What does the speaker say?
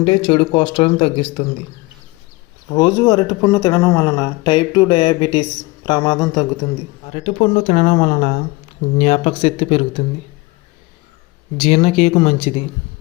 చెడు కొలెస్ట్రాల్ని తగ్గిస్తుంది. రోజు అరటిపండు తినడం వలన టైప్ 2 డయాబెటీస్ ప్రమాదం తగ్గుతుంది. అరటిపండు తినడం వలన జ్ఞాపక శక్తి పెరుగుతుంది. జీర్ణక్రియకు మంచిది.